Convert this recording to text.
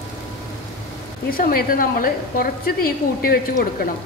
ഈ സമയത്ത് നമ്മൾ കുറച്ച് തീ കൂട്ടി വെച്ച് കൊടുക്കണം.